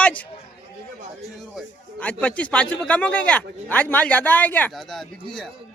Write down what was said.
आज 25, 5 रुपये कम हो गए क्या? आज माल ज्यादा है क्या? ज्यादा बिक गया.